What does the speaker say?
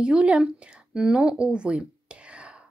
Июля, но, увы.